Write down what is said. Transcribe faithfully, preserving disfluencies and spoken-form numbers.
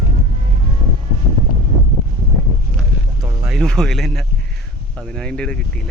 തൊള്ളായിരം പോയാലും തന്നെ പതിനായിരം രൂപ കിട്ടിയില്ല.